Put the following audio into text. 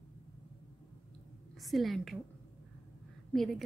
Cilantro. మీ దగ్గర.